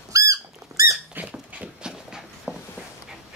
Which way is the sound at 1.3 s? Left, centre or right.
Centre.